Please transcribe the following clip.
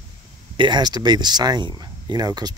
It has to be the same, you know, because